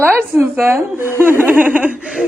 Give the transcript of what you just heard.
Ağlarsın sen.